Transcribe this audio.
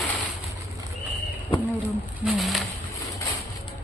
Maroon.